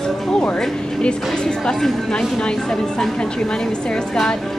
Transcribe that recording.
Ford. It is Christmas Blessings with 99.7 Sun Country. My name is Sarah Scott.